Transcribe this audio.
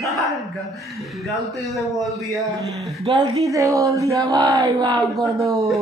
गलती से बोल दिया, गलती से बोल दिया भाई, माफ कर दो।